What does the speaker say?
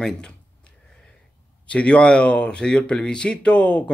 Se dio el plebiscito.